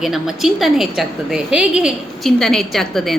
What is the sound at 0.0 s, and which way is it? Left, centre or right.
A woman's voice, centre.